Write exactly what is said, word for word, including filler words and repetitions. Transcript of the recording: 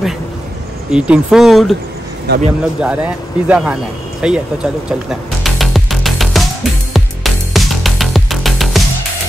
Eating food. अभी हम लोग जा रहे हैं पिज़्ज़ा खाना है, सही है, तो चलो चलते हैं।